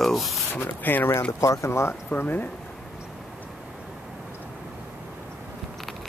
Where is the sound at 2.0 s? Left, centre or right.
Left.